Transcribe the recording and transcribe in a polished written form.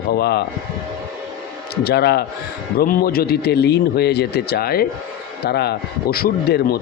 হওয়া। যারা ব্রহ্মজ্যোতিতে লীন হয়ে যেতে চায় তারা অসুরদের মতো।